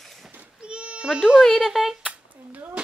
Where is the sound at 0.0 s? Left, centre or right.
Centre.